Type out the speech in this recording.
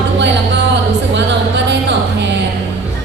ด้วยแล้วก็รู้สึกว่าเราก็ได้ตอบแทน